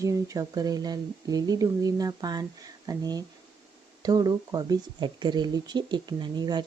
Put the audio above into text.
ઝીણું ચોપ કરેલા લીલી ડુંગળીના પાન અને થોડું કોબીજ એડ કરેલું છે. એક નાની.